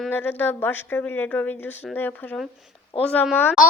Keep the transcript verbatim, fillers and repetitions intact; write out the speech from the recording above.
Onları da başka bir Lego videosunda yaparım. O zaman.